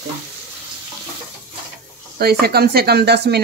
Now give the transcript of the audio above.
तो इसे कम से कम 10 मिनट।